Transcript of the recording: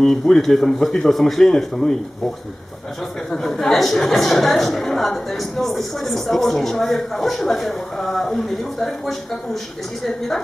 Не будет ли это воспитываться мышление, что ну и бог с ним? Типа. Я считаю, что не надо. То есть, ну, исходим из того, что человек хороший, во-первых, умный, и, во-вторых, хочет как лучше. То есть, если это не так,